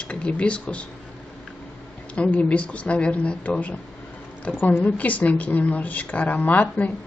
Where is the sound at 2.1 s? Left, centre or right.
Centre.